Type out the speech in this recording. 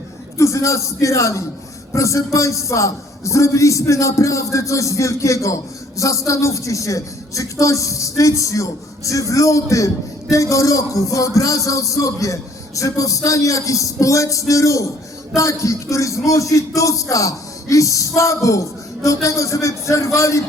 Którzy nas wspierali. Proszę Państwa, zrobiliśmy naprawdę coś wielkiego. Zastanówcie się, czy ktoś w styczniu, czy w lutym tego roku wyobrażał sobie, że powstanie jakiś społeczny ruch, taki, który zmusi Tuska i Szwabów do tego, żeby przerwali.